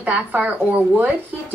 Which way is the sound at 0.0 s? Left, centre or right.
Right.